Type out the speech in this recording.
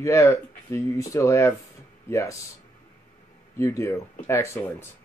Do you still have? Yes. You do. Excellent.